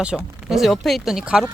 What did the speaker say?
하셔. 그래서 옆에 있던 이 가루.